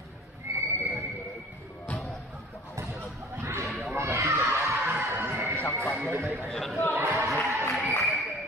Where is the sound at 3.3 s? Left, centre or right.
Right.